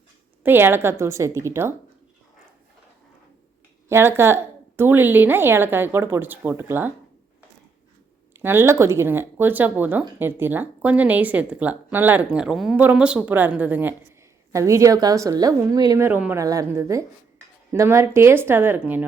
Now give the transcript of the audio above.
இப்போ ஏலக்காய் தூள் சேர்த்திக்கிட்டோம். ஏலக்காய் தூள் இல்லைன்னா ஏலக்காய் கூட பொடிச்சு போட்டுக்கலாம். நல்லா கொதிக்கணுங்க. கொதிச்சா போதும், நிறுத்திடலாம். கொஞ்சம் நெய் சேர்த்துக்கலாம். நல்லா இருக்குங்க. ரொம்ப ரொம்ப சூப்பராக இருந்ததுங்க. நான் வீடியோவுக்காக சொல்ல, உண்மையிலுமே ரொம்ப நல்லா இருந்தது. இந்த மாதிரி டேஸ்ட்டாக தான் இருக்குங்க. என்னோட.